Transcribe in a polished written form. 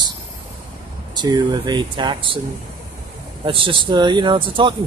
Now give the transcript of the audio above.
to evade tax, and that's just, you know, it's a talking